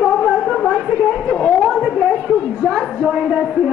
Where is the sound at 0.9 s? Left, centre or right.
Centre.